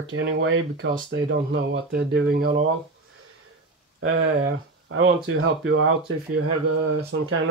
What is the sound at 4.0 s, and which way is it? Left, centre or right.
Speech, right.